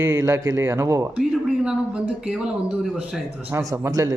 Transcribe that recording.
ಇಲಾಖೆಯಲ್ಲಿ ಅನುಭವ? PWಡಿಗೆ ನಾನು ಬಂದು ಕೇವಲ 1.5 ವರ್ಷ ಆಯಿತು ಅಷ್ಟೇ. ಹಾಂ ಸರ್, ಮೊದಲಲ್ಲಿ.